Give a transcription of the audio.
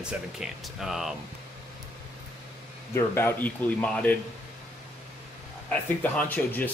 7 can't. They're about equally modded. I think the Honcho just